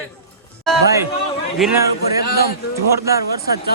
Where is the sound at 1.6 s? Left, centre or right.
Centre.